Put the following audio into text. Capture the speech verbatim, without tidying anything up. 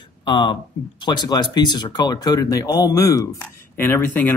uh, plexiglass pieces are color-coded, and they all move, and everything.